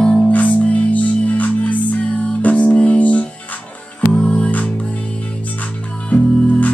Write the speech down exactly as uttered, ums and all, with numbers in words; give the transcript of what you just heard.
The spaceship, the silver spaceship, the lion waves goodbye.